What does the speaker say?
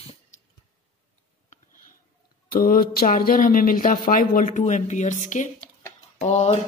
तो चार्जर हमें मिलता है 5 वोल्ट 2 एम्पियर्स के। और।